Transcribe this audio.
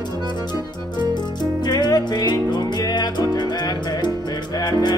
Que tengo miedo de verte, perderte.